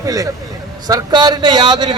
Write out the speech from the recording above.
സർക്കാരിന്റെ യാതൊരു.